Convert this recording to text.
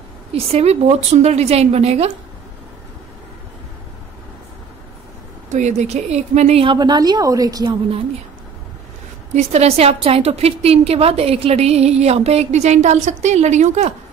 इससे भी बहुत सुंदर डिजाइन बनेगा। तो ये देखिए, एक मैंने यहाँ बना लिया और एक यहाँ बना लिया। इस तरह से आप चाहें तो फिर 3 के बाद एक लड़ी यहाँ पे एक डिजाइन डाल सकते हैं लड़ियों का।